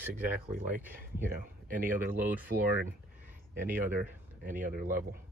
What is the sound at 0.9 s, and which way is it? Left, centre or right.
Speech, right.